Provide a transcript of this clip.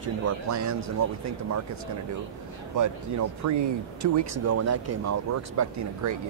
Into our plans and what we think the market's going to do. But, you know, pre 2 weeks ago when that came out, we're expecting a great year.